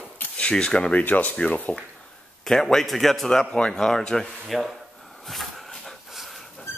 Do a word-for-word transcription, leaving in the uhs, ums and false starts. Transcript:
She's gonna be just beautiful. Can't wait to get to that point, huh, R J? Yep.